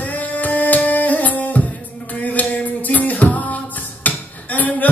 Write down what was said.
With empty hearts and